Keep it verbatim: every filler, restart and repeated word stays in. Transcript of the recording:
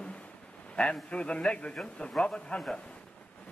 And through the negligence of Robert Hunter.